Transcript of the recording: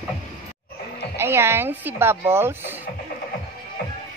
Ayan, si Bubbles.